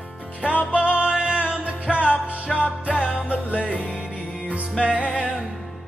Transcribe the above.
The cowboy and the cop shot down the ladies' man.